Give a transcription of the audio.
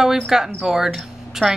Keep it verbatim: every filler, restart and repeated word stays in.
We've gotten bored trying.